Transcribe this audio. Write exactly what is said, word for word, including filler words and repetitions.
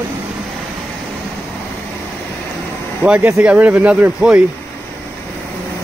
Well, I guess I got rid of another employee.